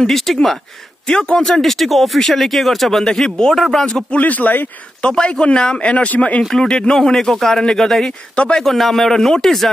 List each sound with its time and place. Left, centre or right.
0.1 s speech: centre
1.0 s speech: centre
1.6 s speech: centre
4.1 s speech: left
5.0 s speech: left
6.5 s speech: centre
8.4 s speech: left
8.7 s speech: centre